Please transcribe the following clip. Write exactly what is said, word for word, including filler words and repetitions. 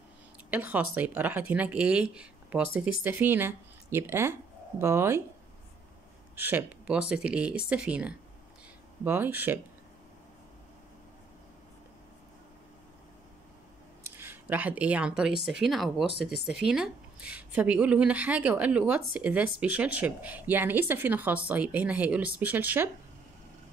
الخاصة. يبقى راحت هناك إيه؟ بواسطة السفينة، يبقى by ship، بواسطة الايه؟ السفينة، by ship. راحت إيه؟ عن طريق السفينة أو بواسطة السفينة. فبيقول له هنا حاجة وقال له what's the special ship، يعني إيه سفينة خاصة؟ يبقى هنا هيقول special ship.